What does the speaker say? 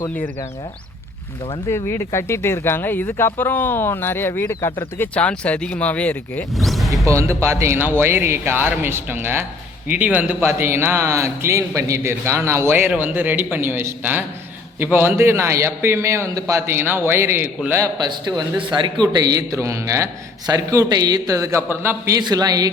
சொல்லியிருக்காங்க. இங்கே வந்து வீடு கட்டிட்டு இருக்காங்க. இதுக்கப்புறம் நிறைய வீடு கட்டுறதுக்கு சான்ஸ் அதிகமாகவே இருக்குது. இப்போ வந்து பார்த்தீங்கன்னா ஒயர் ஈக்க ஆரம்பிச்சிட்டோங்க. இடி வந்து பார்த்தீங்கன்னா க்ளீன் பண்ணிகிட்டு இருக்கான். நான் ஒயரை வந்து ரெடி பண்ணி வச்சிட்டேன். இப்போ வந்து நான் எப்பயுமே வந்து பார்த்தீங்கன்னா ஒயருக்குள்ளே ஃபஸ்ட்டு வந்து சர்க்கியூட்டை ஈத்துருவோங்க. சர்க்கியூட்டை ஈத்ததுக்கப்புறம் தான் பீஸுலாம்.